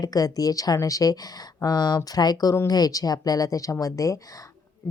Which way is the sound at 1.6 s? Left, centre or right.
Left.